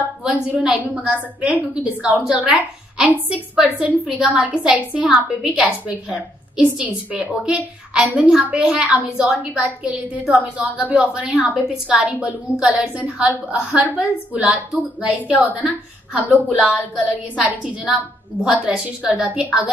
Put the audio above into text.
आप 109 में मंगा सकते हैं क्योंकि डिस्काउंट चल रहा है। एंड 6% फ्रीगा माल के साइड से यहाँ पे भी कैशबैक है इस चीज पे। Okay, and then यहाँ पे है अमेज़न की बात कर लेते हैं, तो अमेज़न का भी ऑफर है यहाँ पे पिचकारी, balloon, colours and herbals गुलाल। तो गाइस क्या होता है ना, हम लोग गुलाल, कलर, ये सारी चीजें ना बहुत रशिश कर जाती है। अगर